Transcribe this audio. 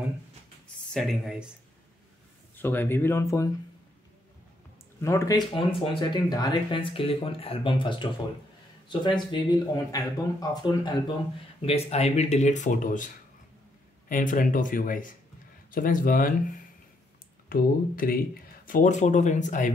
Setting guys. So guys, we will on phone, not guys on phone setting, direct friends click on album first of all. So friends, we will on album. After on album guys, I will delete photos in front of you guys. So friends, 1 2 3 4 photo friends I